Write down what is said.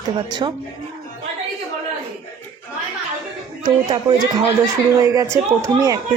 দেখতে পাচ্ছ। তো তারপরে যে খাওয়া দাওয়া শুরু হয়ে গেছে। প্রথমেই এক পিস।